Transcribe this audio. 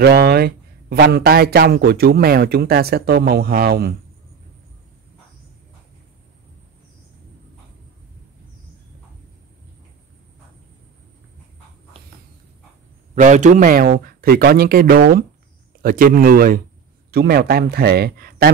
Rồi, vành tai trong của chú mèo chúng ta sẽ tô màu hồng. Rồi chú mèo thì có những cái đốm ở trên người. Chú mèo tam thể. Tam